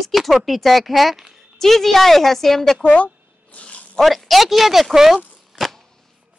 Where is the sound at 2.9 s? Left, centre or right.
Left.